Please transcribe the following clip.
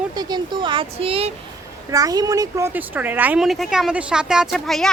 মুহূর্তে কিন্তু আছি রাহিমণি ক্লথ স্টোরে। রাহিমণি থেকে আমাদের সাথে আছে ভাইয়া।